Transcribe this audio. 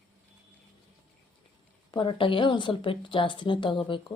ಪರೋಟಾಗೆ ಒಂದು ಸ್ವಲ್ಪ ಹಿಟ್ಟು ಜಾಸ್ತಿನೇ ತಗೋಬೇಕು.